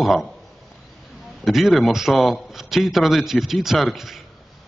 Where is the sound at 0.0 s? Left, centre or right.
Centre.